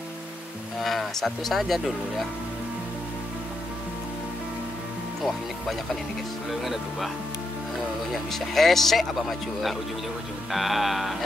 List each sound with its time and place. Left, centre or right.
0.7 s speech: centre
6.5 s speech: centre
8.1 s speech: centre